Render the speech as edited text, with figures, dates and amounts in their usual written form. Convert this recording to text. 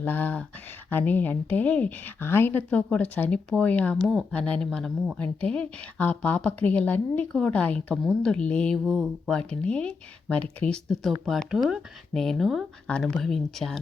అని అంటే ఆయనతో కూడా చనిపోయాము అనని మనము అంటే ఆ పాపక్రియలన్నీ కూడా ఇంక ముందు లేవు, వాటిని మరి క్రీస్తుతో పాటు నేను అనుభవించాను.